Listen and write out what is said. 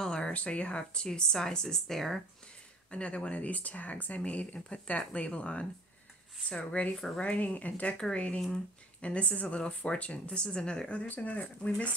So you have two sizes there. Another one of these tags I made and put that label on. So ready for writing and decorating. And this is a little fortune. This is another, oh, there's another. We missed